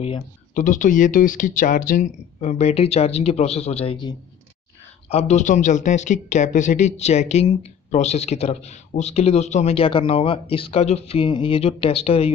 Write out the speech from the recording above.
हुई है। तो दोस्तों ये तो इसकी charging, battery charging की प्रोसेस हो जाएगी। अब दोस्तों हम चलते हैं इसकी capacity checking process की तरफ। उसके लिए दोस्तों हमें क्या करना होगा, इसका जो ये जो टेस्टर है।